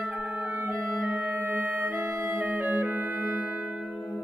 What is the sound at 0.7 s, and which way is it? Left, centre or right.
Clarinet, centre.